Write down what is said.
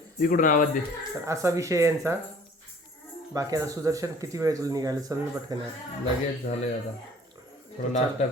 इकडून आवाज दे. तर असा विषय यांचा. बाकी आता सुदर्शन, किती वेळ तुला निघायला? चल ना पटकन यार. लगेच झालंय आता, थोडं नाश्ता.